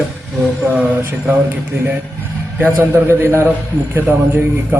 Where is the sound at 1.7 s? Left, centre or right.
Right.